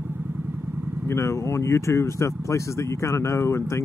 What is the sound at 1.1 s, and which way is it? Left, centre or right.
Speech, left.